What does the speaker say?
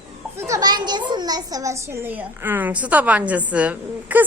Su tabancasında savaşılıyor. Su tabancası. Kız.